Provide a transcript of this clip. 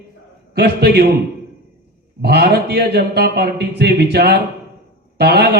कष्ट घेऊन भारतीय जनता पार्टीचे विचार तळागाळात.